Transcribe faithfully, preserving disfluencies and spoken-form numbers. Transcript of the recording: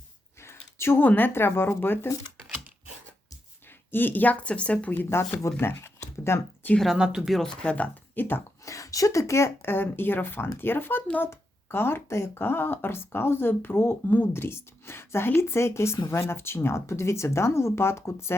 Чого не треба робити? І як це все поєднати в одне? Будемо тігра на тобі розглядати. І так, що таке Єрофант? Єрофант – карта, яка розказує про мудрість. Взагалі це якесь нове навчання. От подивіться, в даному випадку це